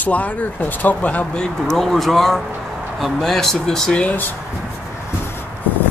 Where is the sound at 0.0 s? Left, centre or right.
Left.